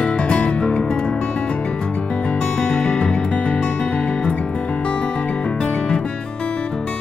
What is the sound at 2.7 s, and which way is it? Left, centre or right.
Music, left.